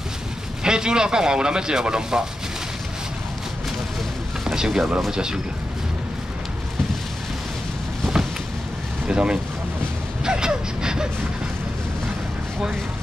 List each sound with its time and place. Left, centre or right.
0.7 s speech: centre
4.5 s speech: centre
9.0 s speech: right